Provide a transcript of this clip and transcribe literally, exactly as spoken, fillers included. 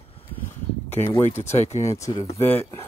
Can't wait to take her into the vet.